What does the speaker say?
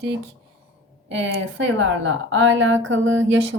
Sayılarla alakalı yaş.